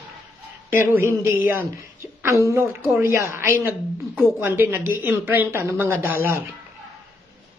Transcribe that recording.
Pero hindi yan. Ang North Korea ay nagkukuhan din, nag-iimprenta ng mga dollar.